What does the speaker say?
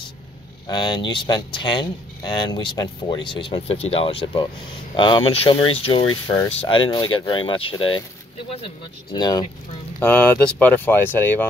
And you spent 10, and we spent 40, so we spent $50 at both. I'm going to show Marie's jewelry first. I didn't really get very much today. It wasn't much to pick from. This butterfly, is that Avon?